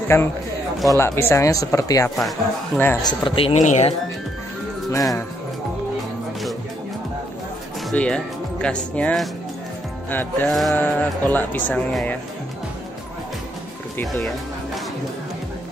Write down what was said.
Kan kolak pisangnya seperti apa? Nah, seperti ini nih ya. Nah, tuh. Itu ya, khasnya ada kolak pisangnya ya. Seperti itu ya.